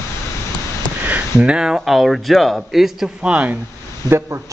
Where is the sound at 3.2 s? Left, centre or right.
Centre.